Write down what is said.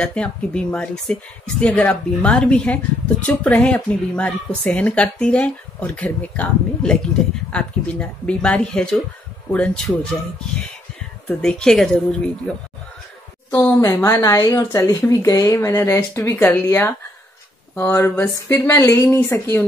जाते हैं आपकी बीमारी से। इसलिए अगर आप बीमार भी हैं तो चुप रहें, अपनी बीमारी को सहन करती रहें और घर में काम में लगी रहें। आपकी बीमारी है जो उड़न छू हो जाएगी। तो देखिएगा जरूर वीडियो। तो मेहमान आए और चले भी गए, मैंने रेस्ट भी कर लिया और बस फिर मैं ले ही नहीं सकी।